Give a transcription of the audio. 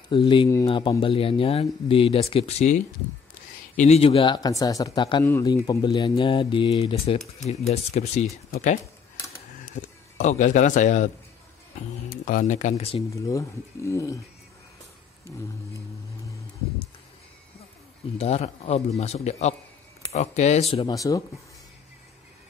Link pembeliannya di deskripsi. Ini juga akan saya sertakan link pembeliannya di deskripsi. Oke. Oke, sekarang saya konekkan ke sini dulu. Bentar, oh belum masuk dia. Oke, sudah masuk.